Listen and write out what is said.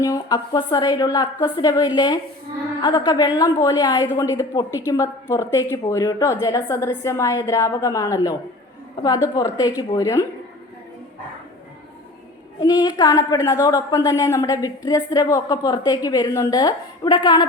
അക്വസറയിലുള്ള aqueous ദ്രവമില്ലേ, അതൊക്കെ വെള്ളം പോലെ ആയതുകൊണ്ട് ഇത് പൊട്ടിക്കുമ്പോൾ പുറത്തേക്ക് പോരും കേട്ടോ. ജലസദൃശ്യമായ ദ്രാവകമാണല്ലോ, അപ്പോൾ അത് പുറത്തേക്ക് പോരും. ഇനി ഈ കാണപ്പെടുന്ന അതോടൊപ്പം തന്നെ നമ്മുടെ വിട്രിയസ് ദ്രവമൊക്കെ പുറത്തേക്ക് വരുന്നുണ്ട്. ഇവിടെ.